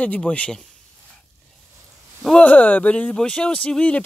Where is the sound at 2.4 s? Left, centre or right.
Left.